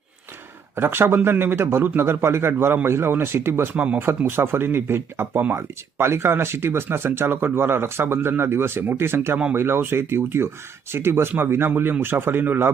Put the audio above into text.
રક્ષાબંધન નિમિત્તે ભરૂચ નગરપાલિકા દ્વારા મહિલાઓને સિટી બસમાં મફત મુસાફરીની ભેટ આપવામાં આવી છે. પાલિકા અને સિટી બસના સંચાલકો દ્વારા રક્ષાબંધનના દિવસે મોટી સંખ્યામાં મહિલાઓ સહિત યુવતીઓ સિટી બસમાં વિનામૂલ્યે મુસાફરીનો લાભ.